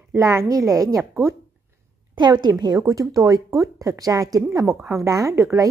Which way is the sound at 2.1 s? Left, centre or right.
Right.